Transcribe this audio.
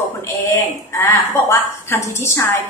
คุณเองเขาบอกว่าทันทีที่ใช้